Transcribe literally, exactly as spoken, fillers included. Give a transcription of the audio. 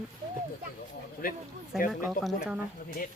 ใส่มะกอกก่อนนะเจ้าเนาะ